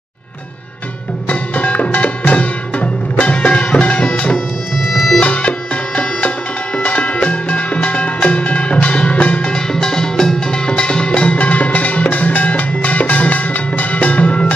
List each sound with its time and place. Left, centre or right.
1.3 s music: left
4.7 s music: centre
5.2 s bagpipes: left
6.8 s music: left
9.5 s music: centre; by 14.5 s left